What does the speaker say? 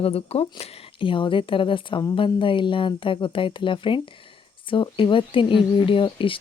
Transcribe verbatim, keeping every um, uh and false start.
ಆಗೋದಕ್ಕೂ ಯಾವುದೇ ಥರದ ಸಂಬಂಧ ಇಲ್ಲ ಅಂತ ಗೊತ್ತಾಯ್ತಲ್ಲ ಫ್ರೆಂಡ್. ಸೊ ಇವತ್ತಿನ ಈ ವಿಡಿಯೋ ಇಷ್ಟ.